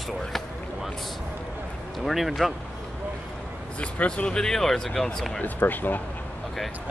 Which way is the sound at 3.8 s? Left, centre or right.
Left.